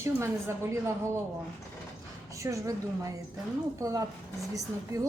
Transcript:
У мене заболіла голова. Що ж ви думаєте? Ну, пила, звісно, пігулки.